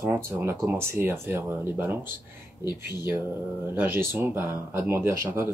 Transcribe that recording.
On a commencé à faire les balances et puis l'ingé son a demandé à chacun de